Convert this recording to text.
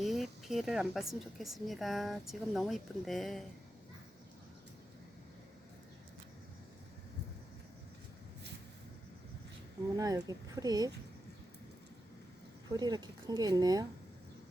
피해를 안 봤으면 좋겠습니다. 지금 너무 이쁜데. 어머나, 여기 풀이 이렇게 큰 게 있네요.